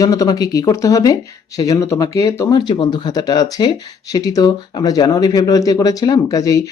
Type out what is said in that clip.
জন্য তোমাকে কি করতে হবে? সেজন্য তোমাকে তোমার যে বন্ধু খাতাটা আছে সেটি তো আমরা জানুয়ারি ফেব্রুয়ারিতে করেছিলাম, কাজেই।